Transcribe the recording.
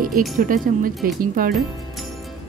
1 छोटा चम्मच baking powder.